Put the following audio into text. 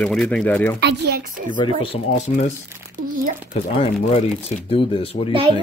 What do you think, Daddy-O? You ready for some awesomeness? Yep. Because I am ready to do this. What do you think?